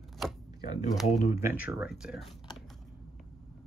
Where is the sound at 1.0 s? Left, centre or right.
Left.